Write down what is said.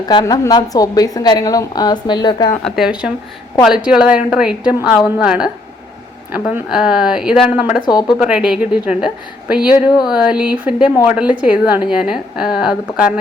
കാരണം സോപ്പ് ബേസും കാര്യങ്ങളും സ്മെല്ലും ഒക്കെ അത്യാവശ്യം ക്വാളിറ്റി ഉള്ളതായതുകൊണ്ട് റേറ്റും ആവുന്നതാണ്. അപ്പം ഇതാണ് നമ്മുടെ സോപ്പ് ഇപ്പോൾ റെഡിയാക്കി ഇട്ടിട്ടുണ്ട്. അപ്പോൾ ഈ ഒരു ലീഫിന്റെ മോഡൽ ചെയ്തതാണ് ഞാൻ. അതിപ്പോൾ കാരണം.